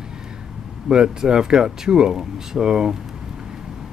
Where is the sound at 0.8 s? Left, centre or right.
Right.